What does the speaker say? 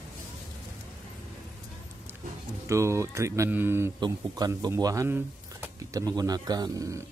Untuk treatment pemupukan pembuahan kita menggunakan